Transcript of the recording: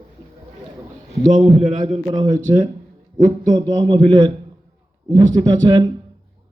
দোয়া মাহফিলের আয়োজন করা হয়েছে। উক্ত দোয়া মাহফিলের উপস্থিত আছেন।